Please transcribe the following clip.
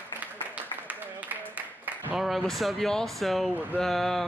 All right, what's up, y'all? So